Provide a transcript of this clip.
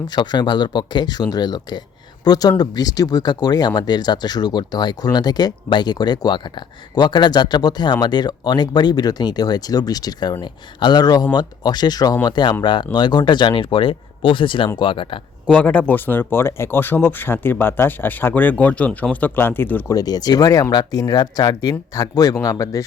সবসময় ভালোর পক্ষে, সুন্দরের লক্ষ্যে। প্রচণ্ড বৃষ্টি উপেক্ষা করেই আমাদের যাত্রা শুরু করতে হয় খুলনা থেকে বাইকে করে কুয়াকাটা। কুয়াকাটা যাত্রাপথে আমাদের অনেকবারই বিরতি নিতে হয়েছিল বৃষ্টির কারণে। আল্লাহর রহমত, অশেষ রহমতে আমরা 9 ঘন্টা জার্নির পরে পৌঁছেছিলাম কুয়াকাটা। কুয়াকাটা পৌঁছানোর পর এক অসম্ভব শান্তির বাতাস আর সাগরের গর্জন সমস্ত ক্লান্তি দূর করে দিয়েছে। এবারে আমরা 3 রাত 4 দিন থাকবো এবং আপনাদের।